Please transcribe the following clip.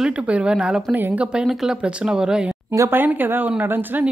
சொல்லிட்டு போயிடுவேன். நாளை பின்ன எங்கள் பையனுக்கெல்லாம் பிரச்சனை வரும், எங்கள் பையனுக்கு ஏதாவது ஒன்று நடந்துச்சுன்னா நீ